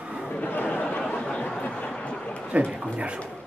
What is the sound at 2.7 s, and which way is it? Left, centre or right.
Speech, right.